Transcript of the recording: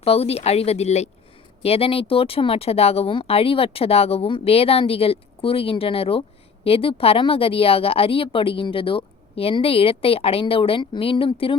பகுதி அழிவதில்லை. எதனை தோற்றமற்றதாகவும் அழிவற்றதாகவும் வேதாந்திகள் கூறுகின்றனரோ, எது பரமகதியாக அறியப்படுகின்றதோ, எந்த இடத்தை அடைந்தவுடன் மீண்டும் திரும்ப.